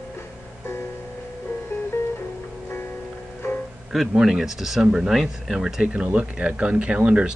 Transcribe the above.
Good morning, it's December 9th, and we're taking a look at guncalendars.